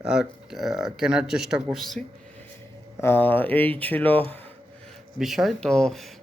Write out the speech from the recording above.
কেনার চেষ্টা করছি। এই ছিল বিষয়। তো।